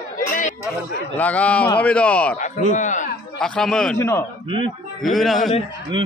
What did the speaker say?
लागा अमा बेदर हाख्रामोन होना हो।